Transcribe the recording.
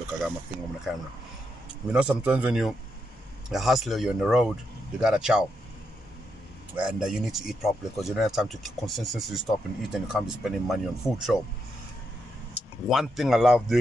Look, I got my finger on the camera. You know, sometimes when you a hustler, you're on the road, you gotta chow. And you need to eat properly because you don't have time to consistently stop and eat, and you can't be spending money on food. So one thing I love doing.